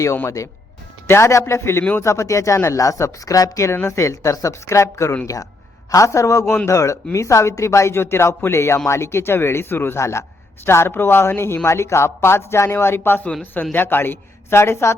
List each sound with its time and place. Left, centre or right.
1.0 s a man's voice: left